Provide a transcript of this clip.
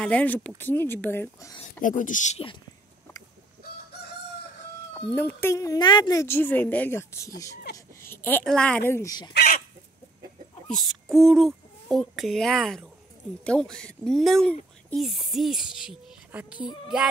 Laranja, um pouquinho de branco da gorduchinha. Não tem nada de vermelho aqui, gente. É laranja. Escuro ou claro. Então, não existe aqui.